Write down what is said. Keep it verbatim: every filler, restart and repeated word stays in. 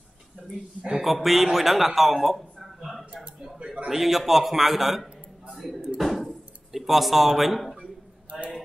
ខ្ញុំ copy មួយហ្នឹងដាក់តមកនេះយើងយកពណ៌ខ្មៅទៅនេះពណ៌សវិញ។